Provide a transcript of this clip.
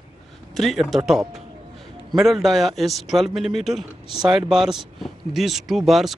3 at the top. Middle dia is 12 millimeter. Side bars, these two bars.